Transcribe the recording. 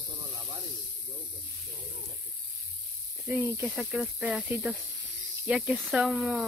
Solo lavar y luego pues. Sí, que saque los pedacitos, ya que somos.